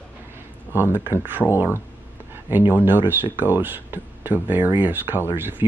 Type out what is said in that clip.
On the controller, and you'll notice it goes to various colors. If you